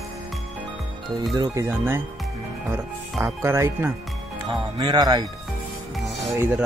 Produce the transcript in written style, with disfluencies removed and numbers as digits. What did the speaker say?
तो इधर होके जाना है। और आपका राइट ना? हाँ, मेरा राइट। हाँ, इधर।